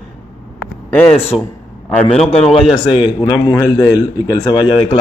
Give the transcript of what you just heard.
Eso, al menos que no vaya a ser una mujer de él y que él se vaya a declarar.